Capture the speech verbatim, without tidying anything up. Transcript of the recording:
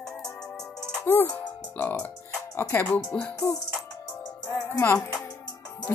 Whew, Lord. Okay, but whew, come on.